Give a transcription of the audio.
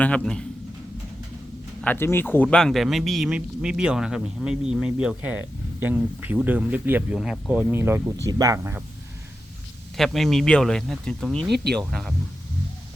นะครับนี่ อาจจะมีขูดบ้างแต่ไม่บี้ไม่เบี้ยวนะครับนี่ไม่บี้ไม่เบี้ยวแค่ยังผิวเดิมเรียบๆอยู่นะครับ ก็มีรอยขูดขีดบ้างนะครับ แทบไม่มีเบี้ยวเลยนะตรงนี้นิดเดียวนะครับ